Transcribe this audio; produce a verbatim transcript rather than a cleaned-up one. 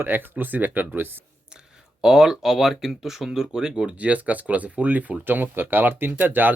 Exclusive একটা dress. All over কিন্তু সুন্দর করে গর্জিয়াস কাজ করা আছে, ফুললি ফুল, চমৎকার। কালার তিনটা, যার।